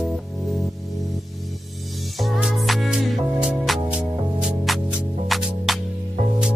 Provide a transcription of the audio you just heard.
(no speech)